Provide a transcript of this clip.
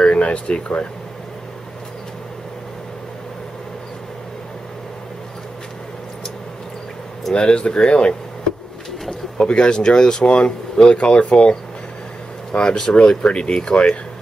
Very nice decoy. And that is the Grayling. Hope you guys enjoy this one. Really colorful. Just a really pretty decoy.